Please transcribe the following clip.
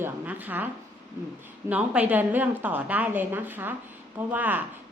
องนะคะ น้องไปเดินเรื่องต่อได้เลยนะคะ เพราะว่า